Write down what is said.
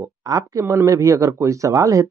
आपके मन में भी अगर कोई सवाल है।